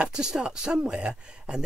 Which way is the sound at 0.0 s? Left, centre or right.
Centre.